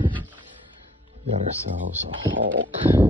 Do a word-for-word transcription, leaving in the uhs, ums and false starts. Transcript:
We got ourselves a Hulk.